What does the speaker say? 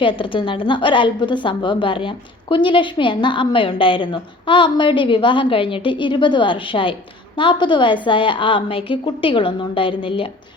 ക്ഷേത്രത്തിൽ നടന്ന ഒരു അത്ഭുത സംഭവം പറയാം. കുഞ്ഞിലക്ഷ്മി എന്ന അമ്മയുണ്ടായിരുന്നു. ആ അമ്മയുടെ വിവാഹം കഴിഞ്ഞിട്ട് 20 വർഷമായി. 40 വയസ്സായ ആ അമ്മയ്ക്ക് കുട്ടികളൊന്നും ഉണ്ടായിരുന്നില്ല.